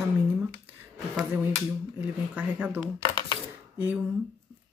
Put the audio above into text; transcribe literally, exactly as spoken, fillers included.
Mínima pra fazer o envio. Ele vem com carregador e um.